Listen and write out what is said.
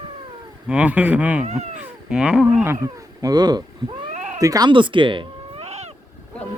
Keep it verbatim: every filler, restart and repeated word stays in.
মগো, তুই কান্দোস কে?